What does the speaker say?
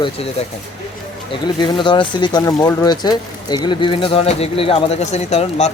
রয়েছে যে দেখেন, এগুলি বিভিন্ন ধরনের সিলিকনের মোল্ড রয়েছে। এগুলি বিভিন্ন ধরনের, যেগুলি আমাদের কাছে নিতে পারেন।